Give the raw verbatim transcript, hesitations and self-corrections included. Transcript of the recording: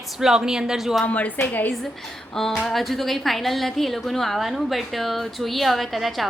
Next વ્લોગની અંદર જોવા મળશે ગાઈઝ. હજુ તો કંઈ ફાઇનલ નથી એ લોકોનું આવવાનું, બટ જોઈએ હવે કદાચ.